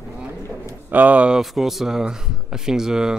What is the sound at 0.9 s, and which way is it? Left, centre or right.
A man's voice, right.